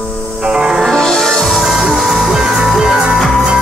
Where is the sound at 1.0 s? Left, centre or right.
Centre.